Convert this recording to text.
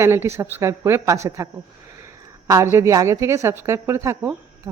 চ্যানেলটি সাবস্ক্রাইব করে পাশে থাকো। আর যদি আগে থেকে সাবস্ক্রাইব করে থাকো।